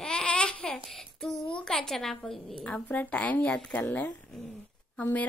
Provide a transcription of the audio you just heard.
तू कचरा पइबे। आप पूरा टाइम याद कर ले। हम मेरा।